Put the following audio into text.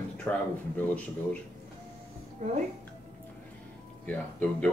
To travel from village to village. Really? Yeah, the